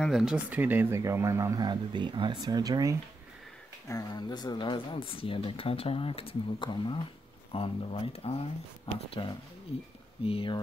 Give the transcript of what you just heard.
And then just 2 days ago, my mom had the eye surgery. And this is the results. She had a cataract glaucoma on the right eye after a year.